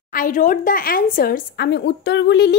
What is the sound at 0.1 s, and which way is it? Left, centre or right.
Speech, left.